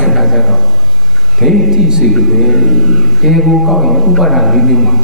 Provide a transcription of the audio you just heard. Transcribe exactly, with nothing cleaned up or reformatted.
ခါကျတော့ ဒိဋ္ဌိစိတ်ကလေးတဲကိုကောက်ရင် ဥပါဒလေးမျိုးမှာ။